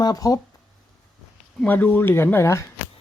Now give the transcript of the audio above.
มาดูเหรียญหน่อยนะ